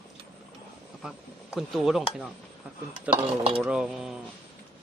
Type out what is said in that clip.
เอาผักคุณตูลงพี่น้อง ผักคุณตูลง